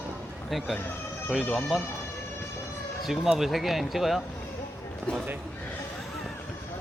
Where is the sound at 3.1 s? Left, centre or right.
Centre.